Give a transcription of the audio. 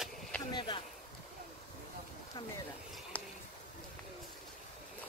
카메라. 카메라.